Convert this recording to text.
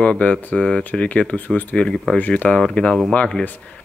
Bet čia reikėtų siųst vėlgi, pavyzdžiui, tą originalų Mahlės.